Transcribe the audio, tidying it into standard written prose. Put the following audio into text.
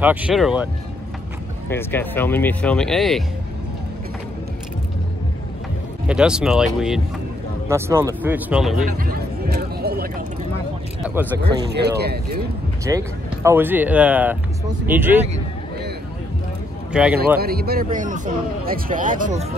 Talk shit or what? This guy filming me filming. Hey! It does smell like weed. Not smelling the food, smelling the weed. That was a clean build. At, dude? Jake? Oh, is he? He's supposed to be EG? Dragon. Yeah. Dragon what? Buddy, you better bring some extra axles.